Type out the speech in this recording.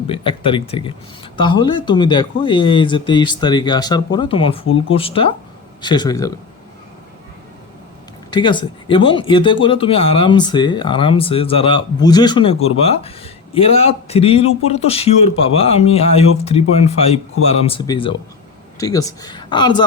1 তারিখ থেকে। তাহলে তুমি দেখো, এই যে 23 তারিখে আসার পরে তোমার ফুল কোর্সটা শেষ হয়ে যাবে, ঠিক আছে? এবং এতে করে তুমি আরামসে আরামসে, যারা বুঝে শুনে করবা এরা 3-র উপরে তো শিওর পাবা। আমি I hope 3.5 খুব আরামসে পেয়ে যাবো, ঠিক আছে? আর যারা